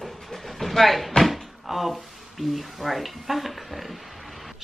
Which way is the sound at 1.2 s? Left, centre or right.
Centre.